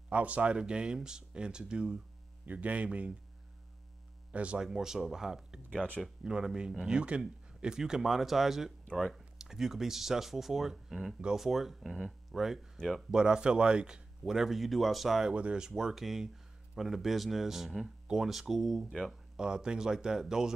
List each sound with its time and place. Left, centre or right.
0.1 s speech: right
0.6 s speech: centre
2.4 s speech: right
4.3 s speech: right
4.6 s speech: centre
14.2 s speech: centre
15.3 s speech: centre
19.3 s speech: centre